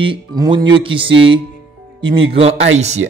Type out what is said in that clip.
Moun yo ki se imigran ayisyen.